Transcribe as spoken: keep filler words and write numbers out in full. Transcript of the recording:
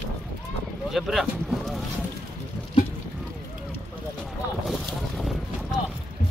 Zebra.